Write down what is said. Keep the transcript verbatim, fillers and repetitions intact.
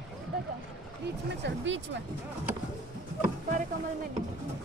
बीच में चल, बीच में, पर कमल में नहीं।